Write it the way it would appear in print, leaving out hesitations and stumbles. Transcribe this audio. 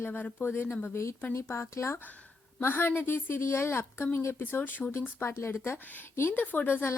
வரப்போது நம்ம வெயிட் பண்ணி பார்க்கலாம். Mahanadi serial upcoming episode shooting ஸ்பாட்டில் எடுத்த இந்த ஃபோட்டோஸ் எல்லாம்.